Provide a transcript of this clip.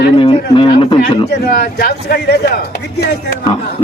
మేము విన్నపించున్నాం.